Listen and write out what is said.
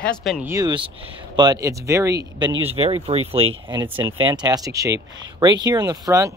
Has been used, but it's been used very briefly, and it's in fantastic shape. Right here in the front,